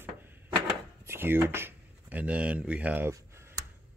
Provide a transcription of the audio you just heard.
It's huge. And then we have